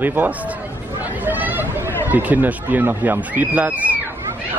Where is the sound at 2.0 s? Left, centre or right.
Right.